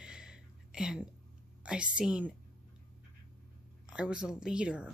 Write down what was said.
And I seen I was a leader.